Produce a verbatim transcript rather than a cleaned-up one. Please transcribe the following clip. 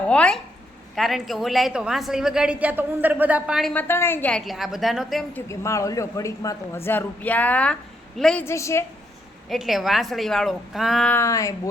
હોય, કારણ કે ઓલાએ તો વાંસળી વગાડી ત્યાં તો ઉંદર બધા પાણીમાં તણાઈ ગયા. એટલે આ બધાનો તો એમ થયું કે માળો લ્યો, ઘડીકમાં તો હજાર રૂપિયા લઈ જશે. એટલે વાંસળીવાળો કાંઈ.